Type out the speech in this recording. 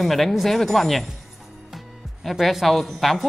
Mà đánh dễ vậy các bạn nhỉ. FPS sau 8 phút.